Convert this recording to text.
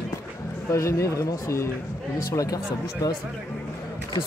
Pas gêné, vraiment, on est sur la carte, ça bouge pas, c'est très.